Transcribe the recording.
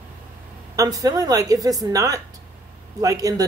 I'm feeling like if it's not like in the